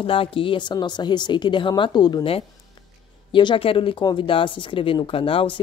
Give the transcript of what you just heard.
Aqui essa nossa receita e derramar tudo, né? E eu já quero lhe convidar a se inscrever no canal. Se